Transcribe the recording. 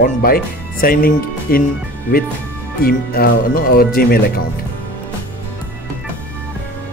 By signing in with our Gmail account.